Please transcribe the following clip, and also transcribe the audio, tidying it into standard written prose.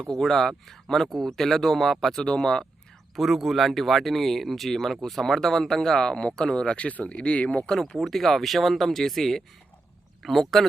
కూడా మనకు తెల్లదోమ, పచ్చదోమ, పురుగు లాంటి వాటిని నుంచి మనకు సమర్థవంతంగా మొక్కను రక్షిస్తుంది. ఇది మొక్కను పూర్తిగా విషవంతం చేసి మొక్కను.